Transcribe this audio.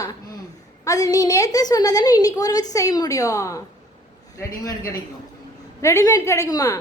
அது நீ நேத்தே சொன்னதானே இன்னைக்கு ஊற வச்சு செய்ய முடியும். ரெடிமேட் கிடைக்கும். ரெடிமேட் கிடைக்குமா?